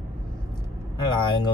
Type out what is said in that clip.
Hay là người.